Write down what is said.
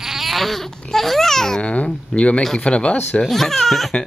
Yeah. You were making fun of us, huh?